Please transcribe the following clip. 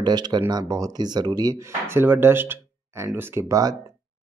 Dust करना बहुत ही ज़रूरी है, silver dust. And उसके बाद।